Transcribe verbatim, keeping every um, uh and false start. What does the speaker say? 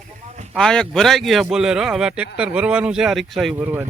આ એક ભરાઈ ગઈ છે બોલેરો. હવે આ ટ્રેક્ટર ભરવાનું છે, આ રિક્ષા ભરવાની.